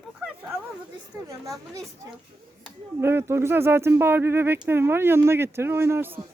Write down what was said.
Bu kaç ama bunu istemiyorum. Ben bunu istiyorum. Evet, o güzel. Zaten Barbie bebeklerin var. Yanına getirir oynarsın.